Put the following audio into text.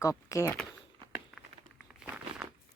กอบแกบ